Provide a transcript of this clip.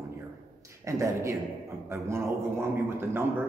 Here. And that again, I want to overwhelm you with the numbers.